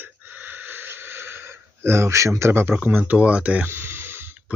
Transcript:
В общем, треба прокоментувати.